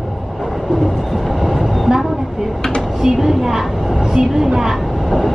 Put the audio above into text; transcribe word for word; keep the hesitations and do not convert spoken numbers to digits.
まもなく渋谷、渋谷。